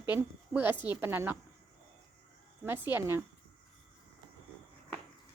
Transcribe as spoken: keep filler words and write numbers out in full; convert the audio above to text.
เป็นมืออาชีพปานนั้นเนาะ มาเซียนหยัง